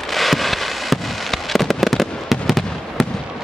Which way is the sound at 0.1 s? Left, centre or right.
Centre.